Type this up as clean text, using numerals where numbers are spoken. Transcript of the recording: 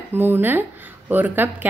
3, 1 cup.